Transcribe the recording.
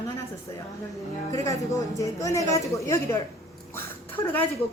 담가놨었어요. 그래가지고 이제 꺼내가지고 여기를 확 털어가지고.